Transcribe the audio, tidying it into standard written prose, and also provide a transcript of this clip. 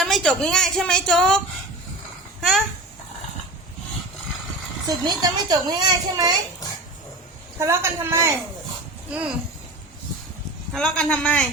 ไม่จบง่ายๆใช่ไหมโจ๊ก ฮะ ศึกนี้จะไม่จบง่ายๆใช่ไหม ทะเลาะกันทำไม ทะเลาะกันทำไม